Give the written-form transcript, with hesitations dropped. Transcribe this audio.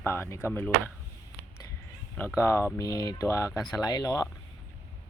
เปล่าอันนี้ก็ไม่รู้นะ แล้วก็มีตัวกันสไลด์ล้อ